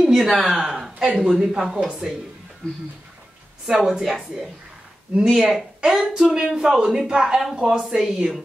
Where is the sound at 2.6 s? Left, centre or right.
Centre.